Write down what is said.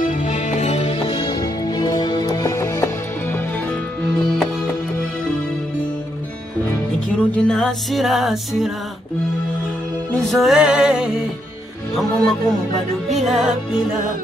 Nikirudi na hasira hasira, nizoee mambo magumu bado bila bila.